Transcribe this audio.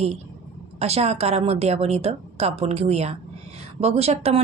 अशा आकारामध्ये आपण इथं कापून घेऊया. बघू शकता.